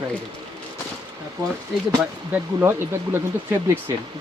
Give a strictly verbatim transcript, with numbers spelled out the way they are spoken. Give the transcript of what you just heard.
প্রাইসে। তারপর এই যে ব্যাগগুলো, এই ব্যাগগুলো কিন্তু ফেব্রিক্সের।